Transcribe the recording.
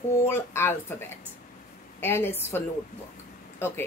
Whole alphabet. N is for notebook. Okay.